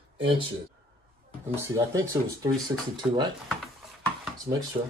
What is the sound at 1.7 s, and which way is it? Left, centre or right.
Speech, centre.